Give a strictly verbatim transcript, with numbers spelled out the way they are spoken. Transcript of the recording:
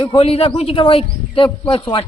ખોલી નાખું છે કે ભાઈ તે.